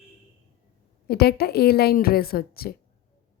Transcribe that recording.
এটা একটা এ line dress হচ্ছে।